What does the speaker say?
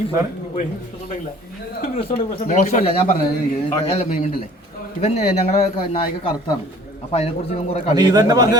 മോശമല്ല, ഞാൻ പറഞ്ഞത് അല്ല, മിണ്ടില്ലേ? ഇവൻ ഞങ്ങളുടെ നായിക കറുത്താണ്. അപ്പൊ അതിനെക്കുറിച്ച് ഇവൻ കുറെ കളി ഇതന്നെ പറഞ്ഞ.